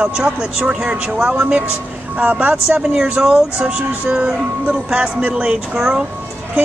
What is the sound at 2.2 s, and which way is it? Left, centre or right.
Speech, right.